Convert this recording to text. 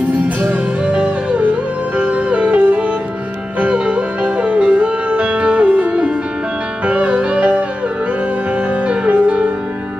(no speech)